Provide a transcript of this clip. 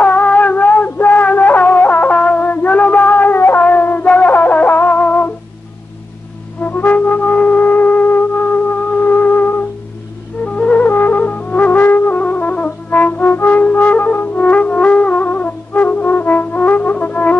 Gülüm ay.